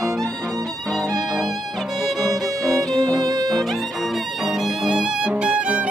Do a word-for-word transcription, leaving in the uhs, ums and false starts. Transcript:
(no speech)